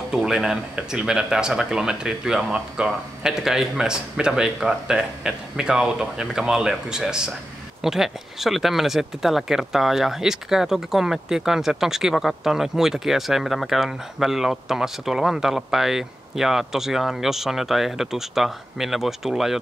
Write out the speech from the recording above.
Kohtuullinen, että sillä vedetään 100 kilometriä työmatkaa. Heittäkää ihmeessä, mitä veikkaatte, että mikä auto ja mikä malli on kyseessä. Mut hei, se oli tämmönen setti tällä kertaa ja iskekää toki kommenttia kanssa, että onks kiva katsoa noita muita kiesejä, mitä mä käyn välillä ottamassa tuolla Vantaalla päin. Ja tosiaan, jos on jotain ehdotusta, minne voisi tulla.